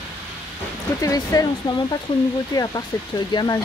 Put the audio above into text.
Côté vaisselle, en ce moment, pas trop de nouveautés à part cette gamme.